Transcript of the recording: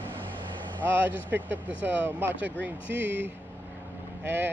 I just picked up this matcha green tea, and